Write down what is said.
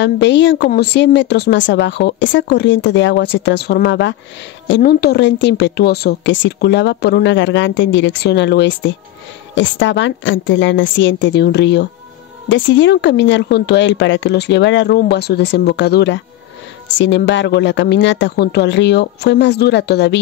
Veían como 100 metros más abajo esa corriente de agua se transformaba en un torrente impetuoso que circulaba por una garganta en dirección al oeste. Estaban ante la naciente de un río. Decidieron caminar junto a él para que los llevara rumbo a su desembocadura. Sin embargo, la caminata junto al río fue más dura todavía.